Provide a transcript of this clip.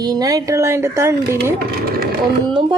മെയിനായിട്ടുള്ള അതിന്റെ തണ്ടിന് ഒന്നും.